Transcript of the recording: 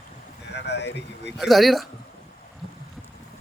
ഞാനായിരിക്കും. അടുത്ത് അടിയടാ.